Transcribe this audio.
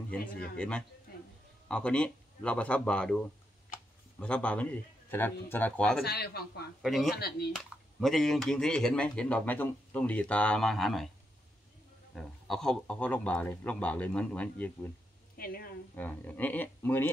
เห็นสิเห็นไหม เอาคนนี้เราประทับบ่าดู ประทับบ่ามานี่สิถนัดขวาก็ ซ้ายหรือฝั่งขวา ก็อย่างนี้ ขนาดนี้ เหมือนจะยิงจริงทีนี้เห็นไหมเห็นดอกไหมต้องหลีตามาหาหน่อย เออเอาเข้าร่องบ่าเลยร่องบ่าเลยเหมือนยิงปืน เห็นไหมคะ เอออย่างนี้มือนี้